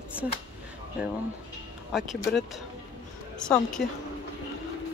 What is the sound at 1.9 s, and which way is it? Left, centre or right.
Speech, centre.